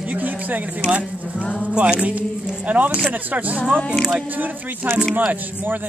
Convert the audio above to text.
You keep singing if you want, quietly. And all of a sudden it starts smoking like 2 to 3 times much more than.